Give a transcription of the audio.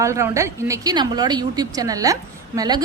Allrounder. இன்னைக்கு நம்மளோட YouTube சேனலில் மிளகு